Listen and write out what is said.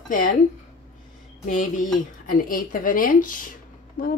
Thin, maybe an eighth of an inch, a little